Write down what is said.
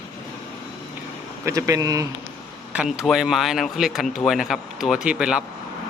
ก็จะเป็น คันทวยไม้นะเขาเรียกคันทวยนะครับ ตัวที่ไปรับ